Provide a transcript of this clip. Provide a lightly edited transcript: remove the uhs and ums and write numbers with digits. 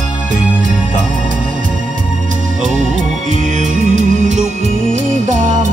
Tình ta âu yếm lúc đam.